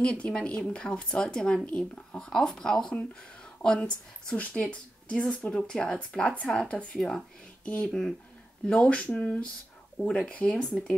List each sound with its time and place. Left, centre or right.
0.0 s speech: centre
7.6 s speech: left